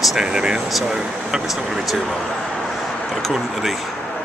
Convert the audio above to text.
Standing here, so I hope it's not going to be too long. But according to the